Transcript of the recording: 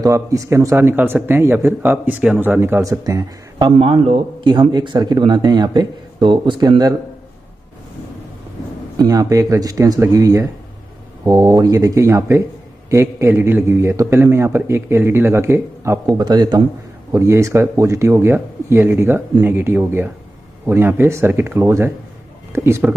तो आप इसके अनुसार निकाल सकते हैं या फिर आप इसके अनुसार निकाल सकते हैं। अब मान लो कि हम एक सर्किट बनाते हैं यहाँ पे, तो उसके अंदर यहाँ पे एक रेजिस्टेंस लगी हुई है और ये देखिए यहाँ पे एक एलईडी लगी हुई है। तो पहले मैं यहाँ पर एक एलईडी लगा के आपको बता देता हूँ। और ये इसका पॉजिटिव हो गया, ये एलईडी का नेगेटिव हो गया और यहाँ पे सर्किट क्लोज है। तो इस प्रकार।